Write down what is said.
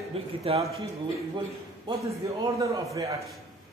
بالكتاب شو يقول؟ يقول what is the order of reaction؟